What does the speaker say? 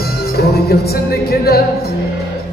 Urgaɣ-tt nnekla.